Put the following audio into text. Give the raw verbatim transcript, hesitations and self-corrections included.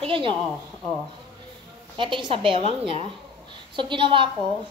Tingnan nyo, oh, oh. Ito yung sa bewang niya. So, ginawa ko,